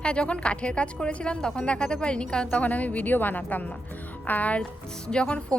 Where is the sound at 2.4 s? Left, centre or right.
Left.